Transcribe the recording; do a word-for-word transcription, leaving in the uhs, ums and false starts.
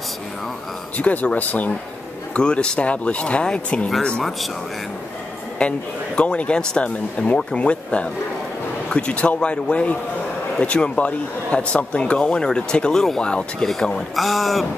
You know, uh, You guys are wrestling good established oh, tag teams. Very much so, and and going against them and, and working with them, could you tell right away that you and Buddy had something going, or did it take a little while to get it going? Uh,